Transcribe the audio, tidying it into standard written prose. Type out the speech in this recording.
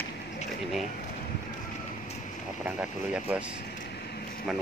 Ini kita berangkat dulu ya bos.